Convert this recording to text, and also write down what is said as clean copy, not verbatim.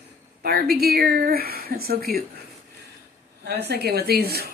Barbie gear. It's so cute. I was thinking with these